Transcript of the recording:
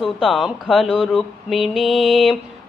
सुतां खलु रुक्मिणीं।